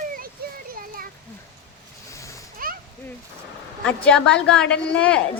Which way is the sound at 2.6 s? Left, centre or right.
Right.